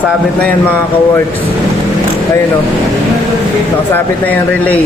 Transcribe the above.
Sabit na yan mga ka-works. Ayun o. Nakasabit na yung relay.